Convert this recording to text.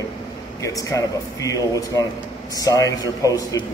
Gets kind of a feel what's going on. Signs are posted.